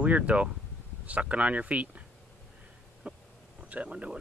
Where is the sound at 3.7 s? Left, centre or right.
Right.